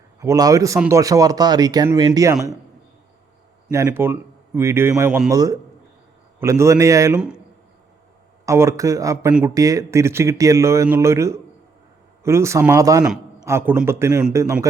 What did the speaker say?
അപ്പോൾ ആ ഒരു സന്തോഷ വാർത്ത അറിയിക്കാൻ വേണ്ടിയാണ് ഞാനിപ്പോൾ വീഡിയോയുമായി വന്നത്. അപ്പോൾ എന്തു തന്നെയായാലും അവർക്ക് ആ പെൺകുട്ടിയെ തിരിച്ചു കിട്ടിയല്ലോ എന്നുള്ളൊരു സമാധാനം ആ കുടുംബത്തിനുണ്ട്. നമുക്ക്.